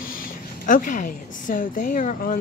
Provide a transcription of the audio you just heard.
Okay, so they are on